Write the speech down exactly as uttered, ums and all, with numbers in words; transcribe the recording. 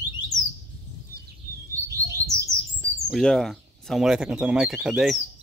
Hoje a Samurai tá cantando mais que a K dez.